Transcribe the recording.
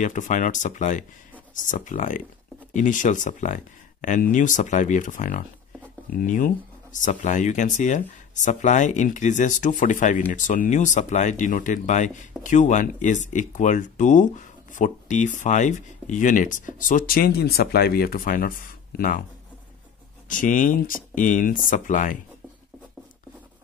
Have to find out supply, initial supply, and new supply we have to find out. New supply, you can see here supply increases to 45 units. So new supply denoted by Q1 is equal to 45 units. So change in supply we have to find out now. Change in supply.